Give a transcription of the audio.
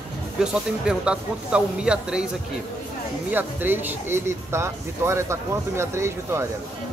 O pessoal tem me perguntado quanto que tá o Mi A3 aqui. O Mi A3, ele tá... Vitória, tá quanto o Mi A3, Vitória?